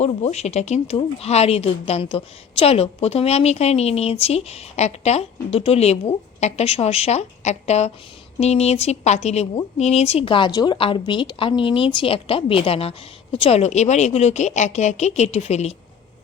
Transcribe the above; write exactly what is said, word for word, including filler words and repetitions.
করব সেটা কিন্তু ভারী দুর্দান্ত। চলো, প্রথমে আমি এখানে নিয়ে নিয়েছি একটা দুটো লেবু, একটা শসা, একটা নিয়ে নিয়েছি পাতিলেবু, নিয়ে নিয়েছি গাজর আর বিট, আর নিয়ে নিয়েছি একটা বেদানা। তো চলো এবার এগুলোকে একে একে কেটে ফেলি।